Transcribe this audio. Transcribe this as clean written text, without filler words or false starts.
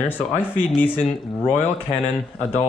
So I feed Neeson Royal Canin Adult.